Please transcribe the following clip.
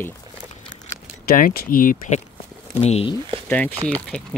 Don't you peck me. Don't you peck me.